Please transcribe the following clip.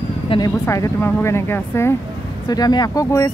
এইবোৰ চাইডত তোমাৰ ভাগৰ এনেকৈ আছে। চ' এতিয়া আমি আকৌ গৈ আছোঁ।